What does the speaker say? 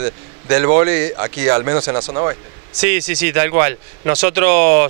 Del vóley aquí, al menos en la zona oeste. Sí, tal cual. Nosotros